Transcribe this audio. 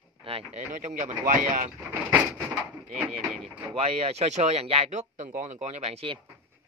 Này, để nói chung giờ mình quay mình quay sơ sơ dàn dai trước từng con cho bạn xem.